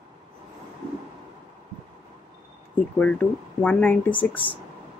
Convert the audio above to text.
Equal to 196.